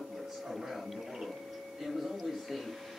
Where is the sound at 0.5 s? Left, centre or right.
Centre.